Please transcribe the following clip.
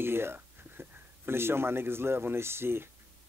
Yeah. Finna show my niggas love on this shit.